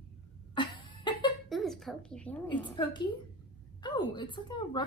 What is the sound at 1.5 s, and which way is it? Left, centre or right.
A woman's voice, centre.